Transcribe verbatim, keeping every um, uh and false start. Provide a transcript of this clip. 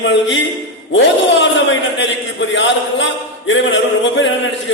மல்கி ஓதுவார்தமை நன்னெறி குவிப்பது. யாருக்கெல்லாம் இறைவன் அருள். ரொம்ப பேர் என்ன நினைச்சு.